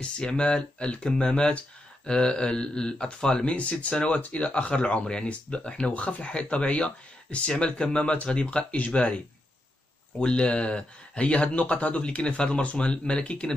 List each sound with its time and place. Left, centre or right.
0.0 s speech: centre